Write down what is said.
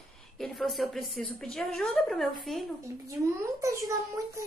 E ele falou assim, eu preciso pedir ajuda para o meu filho. Ele pediu muita ajuda, muita.